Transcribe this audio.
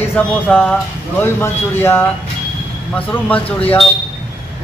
Samosa, gobi Manchuria, mushroom Manchuria.